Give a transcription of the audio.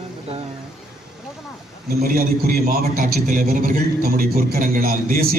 இந்த மரியாதைக்குரிய மாவட்ட ஆட்சித்தலைவர் அவர்கள் தம்முடைய பொற்கரங்களால் தேசிய